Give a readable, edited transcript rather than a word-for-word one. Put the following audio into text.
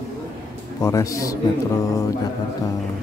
Polres Metro Jakarta.